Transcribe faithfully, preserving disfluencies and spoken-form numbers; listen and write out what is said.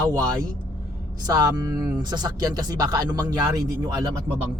Away sa um, sasakyan kasi baka ano mangyari, hindi nyo alam at mabang.